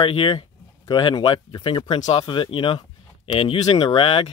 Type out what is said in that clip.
Right here, go ahead and wipe your fingerprints off of it, you know. And using the rag,